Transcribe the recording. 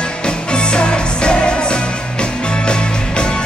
Success.